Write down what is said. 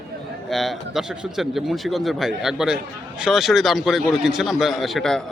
দর্শক শুনছেন যে মুন্সিগঞ্জের ভাই একবারে সরাসরি দাম করে গরু কিনছেন, আমরা সেটা।